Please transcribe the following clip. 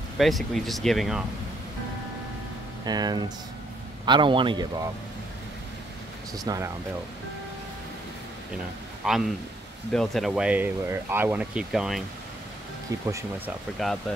Basically just giving up. And I don't want to give up. It's just not how I'm built. You know, I'm built in a way where I want to keep going, keep pushing myself regardless.